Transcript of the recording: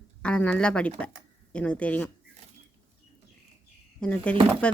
ஆனால் நல்லா படிப்ப, எனக்கு தெரியும், எனக்கு தெரியும். இப்போ.